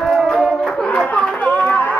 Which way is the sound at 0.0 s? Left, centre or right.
Centre.